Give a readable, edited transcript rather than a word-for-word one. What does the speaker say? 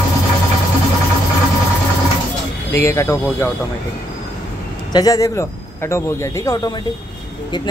देखिए cut off हो गया ऑटोमेटिक। चाचा देख लो कट ऑफ हो गया, ठीक है, ऑटोमेटिक। कितने?